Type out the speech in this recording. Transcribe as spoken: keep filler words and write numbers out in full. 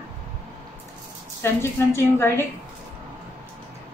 Crunchy crunchy yung garlic.